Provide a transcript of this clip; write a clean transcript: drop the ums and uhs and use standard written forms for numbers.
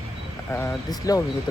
This lobby.